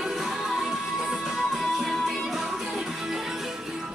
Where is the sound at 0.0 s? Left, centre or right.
Centre.